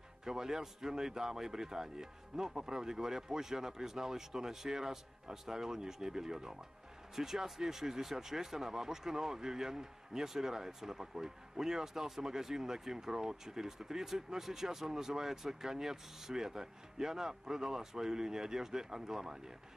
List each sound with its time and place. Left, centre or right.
0.2 s speech: centre